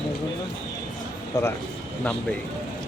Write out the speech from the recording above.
জন্য তারা নামবেই।